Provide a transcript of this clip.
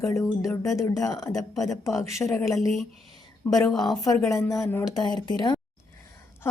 ದೊಡ್ಡ ದೊಡ್ಡ ದಪ್ಪ ದಪ್ಪ ಅಕ್ಷರಗಳಲ್ಲಿ ಬರುವ ಆಫರ್ಗಳನ್ನು ನೋಡ್ತಾ ಇರ್ತೀರ.